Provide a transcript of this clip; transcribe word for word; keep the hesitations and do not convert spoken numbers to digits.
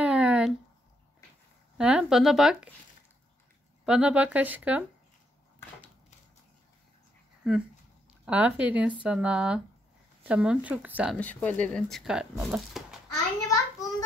Ha, bana bak. Bana bak aşkım. Hı. Aferin sana. Tamam, çok güzelmiş balerin çıkartmalı. Anne bak, bunda.